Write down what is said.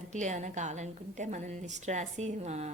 సరుకులు ఏమైనా కావాలనుకుంటే మనం లిస్ట్ రాసి.